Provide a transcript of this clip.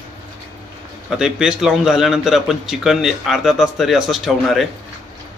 आता हे पेस्ट लावून झाल्यानंतर आपण चिकन अर्धा तास तरी असंच ठेवणार आहे.